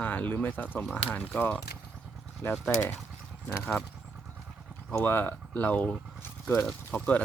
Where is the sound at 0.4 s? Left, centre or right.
Centre.